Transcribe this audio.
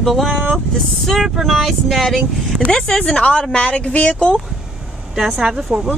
Below, the super nice netting. And this is an automatic vehicle. Does have the four-wheel